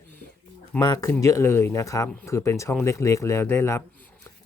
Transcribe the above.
มากขึ้นเยอะเลยนะครับ คือเป็นช่องเล็กๆ แล้วได้รับ